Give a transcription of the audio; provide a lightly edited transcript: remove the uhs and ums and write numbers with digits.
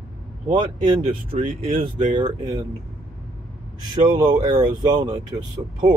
What industry is there in Show Low, Arizona to support?